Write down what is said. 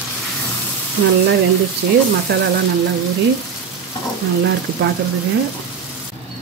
நல்லா வெந்துடுச்சு. மசாலாலாம் நல்லா ஊறி நல்லா இருக்குது பார்க்குறதுக்கு.